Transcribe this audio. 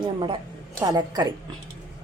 നമ്മുടെ തലക്കറി.